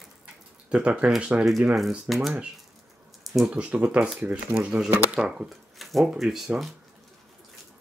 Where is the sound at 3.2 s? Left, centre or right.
Centre.